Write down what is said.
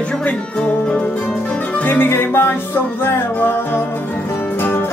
Brincou e ninguém mais soube dela.